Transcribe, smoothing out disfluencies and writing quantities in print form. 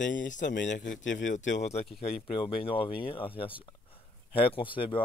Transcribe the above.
Tem isso também, né? Que teve outra aqui que emprenhou bem novinha, assim, reconcebeu.